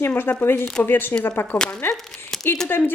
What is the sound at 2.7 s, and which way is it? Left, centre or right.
Speech, left.